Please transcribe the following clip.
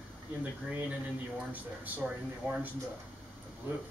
In the green and in the orange there. Sorry, in the orange and the blue.